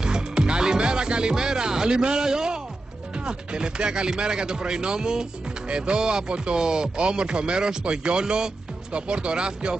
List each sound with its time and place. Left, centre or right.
0.0 s music: right
3.3 s speech: right